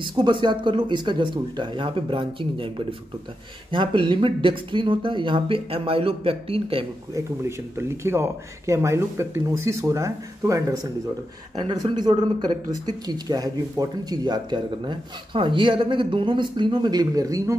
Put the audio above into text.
इसको बस याद कर लो, इसका जस्ट उल्टा है। यहाँ पे ब्रांचिंग एंजाइम का डिफेक्ट होता है, यहाँ पे लिमिट डेक्सट्रीन होता है, यहाँ पे एमाइलोपेक्टिन का एक्यूमुलेशन। तो लिखेगा कि एमाइलोपेक्टिनोसिस हो रहा है तो Anderson disorder. Anderson disorder में करेक्टरिस्टिक चीज क्या है, जो इंपॉर्टेंट चीज याद क्या करना है, हाँ ये याद रखना कि दोनों में स्प्लीनोमेगली मिलेगा, रीनो।